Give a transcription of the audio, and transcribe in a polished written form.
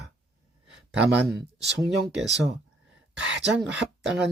다만 성령께서 가장 합당한